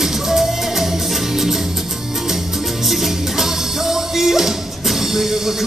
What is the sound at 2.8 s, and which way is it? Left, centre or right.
Music, centre.